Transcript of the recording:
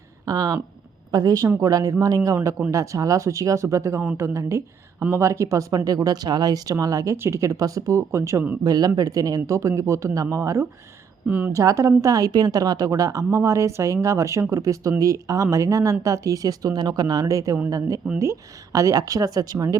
ప్రదేశం కూడా నిర్మాణంగా ఉండకుండా చాలా శుచిగా శుభ్రతగా ఉంటుందండి. అమ్మవారికి పసుపు అంటే కూడా చాలా ఇష్టం. అలాగే చిటికెడు పసుపు కొంచెం బెల్లం పెడితేనే ఎంతో పొంగిపోతుంది అమ్మవారు. జాతరంతా అయిపోయిన తర్వాత కూడా అమ్మవారే స్వయంగా వర్షం కురిపిస్తుంది, ఆ మలినాన్నంతా తీసేస్తుందని ఒక నానుడైతే ఉంది. అది అక్షర సత్యం అండి.